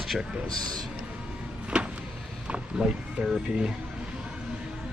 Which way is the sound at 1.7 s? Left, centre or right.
Right.